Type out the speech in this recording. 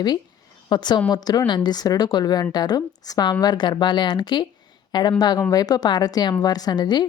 ఉత్సవమూర్తులు, నందీశ్వరుడు కొలువై ఉంటారు. స్వామివారి గర్భాలయానికి ఎడం భాగం వైపు పార్వతీ అమ్మవారి సన్నిధి.